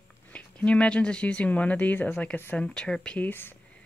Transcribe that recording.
Can you imagine just using one of these as like a centerpiece?